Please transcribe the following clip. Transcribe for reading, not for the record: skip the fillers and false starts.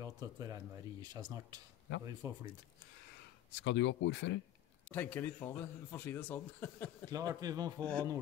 At dette regnværet gir seg snart, og vi får flydd. Skal du opp, ordfører? Tenke litt på det, for å si det sånn. Klart vi må få.